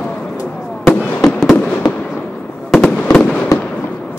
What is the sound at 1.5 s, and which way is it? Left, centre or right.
Fireworks, left.